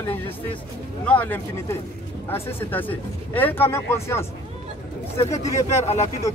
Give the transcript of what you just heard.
L'injustice, non à l'impunité. Assez, c'est assez. Ayez quand même conscience. Ce que tu veux faire à la fille de